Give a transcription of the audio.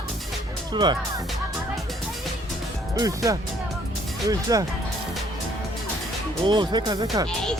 출발. 으쌰, 으쌰. 오, 세 칸, 세 칸.